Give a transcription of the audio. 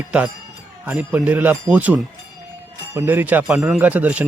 निघतात आणि पंढरीला पोहोचून पंढरीच्या पांडुरंगाचं दर्शन.